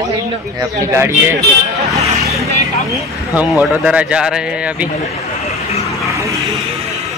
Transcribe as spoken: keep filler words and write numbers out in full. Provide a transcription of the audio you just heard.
ये अपनी गाड़ी है, हम वडोदरा जा रहे हैं अभी।